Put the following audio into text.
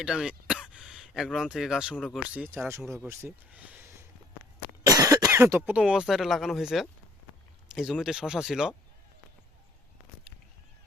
এটা আমি এগ্রন থেকে গাছ সংগ্রহ করছি, চারা সংগ্রহ করছি। তো প্রথম অবস্থায় এটা লাগানো হয়েছে। এই জমিতে শশা ছিল।